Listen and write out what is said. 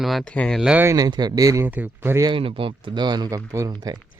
માથે અહીંયા લઈને અહીંથી ડેરીમાંથી ભરી આવીને પંપ તો દવાનું કામ પૂરું થાય.